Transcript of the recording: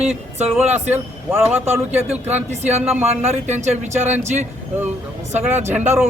चळवळ असेल, वाळवा तालुक्यातील क्रांतिसिंहांना मानणारी त्यांच्या विचारांची सगळ्या झेंडा.